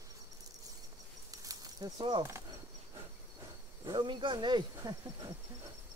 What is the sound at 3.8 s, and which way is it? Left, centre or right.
Speech, right.